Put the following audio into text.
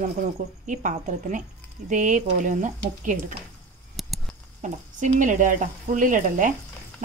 നമുക്ക് നോക്കൂ, ഈ പാത്രത്തിനെ ഇതേപോലെ ഒന്ന് മുക്കിയെടുക്കാം. കണ്ടോ, സിമ്മിലിടുക കേട്ടോ, ഫുള്ളിലിടല്ലേ.